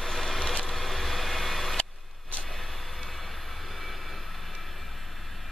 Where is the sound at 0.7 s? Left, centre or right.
Centre.